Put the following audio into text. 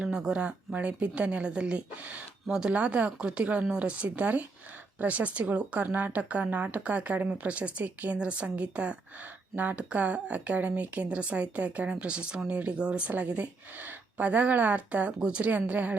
ನಗುರ, ಮಳೆ ಬಿದ್ದ ನೆಲದಲ್ಲಿ ಮೊದಲಾದ ಕೃತಿಗಳನ್ನು ರಚಿಸಿದ್ದಾರೆ. ಪ್ರಶಸ್ತಿಗಳು: ಕರ್ನಾಟಕ ನಾಟಕ ಅಕಾಡೆಮಿ ಪ್ರಶಸ್ತಿ, ಕೇಂದ್ರ ಸಂಗೀತ ನಾಟಕ ಅಕಾಡೆಮಿ, ಕೇಂದ್ರ ಸಾಹಿತ್ಯ ಅಕಾಡೆಮಿ ಪ್ರಶಸ್ತಿಗಳನ್ನು ನೀಡಿ ಗೌರವಿಸಲಾಗಿದೆ. ಪದಗಳ ಅರ್ಥ: ಗುಜರಿ ಅಂದರೆ ಹಳೆ.